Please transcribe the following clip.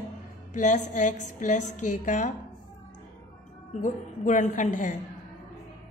Plus x plus k का गुणनखंड है।